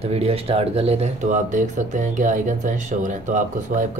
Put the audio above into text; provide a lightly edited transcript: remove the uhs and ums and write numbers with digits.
तो video start कर लेते हैं। तो आप देख सकते हैं कि आइकन्स हैं शो हो रहे हैं, तो आपको स्वाइप।